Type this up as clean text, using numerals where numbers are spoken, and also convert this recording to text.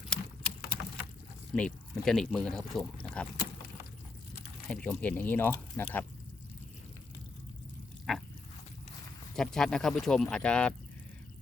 หนีบมันจะหนีบมือนะครับผู้ชมนะครับ ให้ผู้ชมเห็นอย่างนี้เนาะนะครับ อ่ะ ชัดๆนะครับผู้ชมอาจจะ